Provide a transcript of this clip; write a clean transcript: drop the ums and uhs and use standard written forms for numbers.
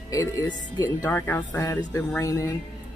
It is getting dark outside. It's been raining.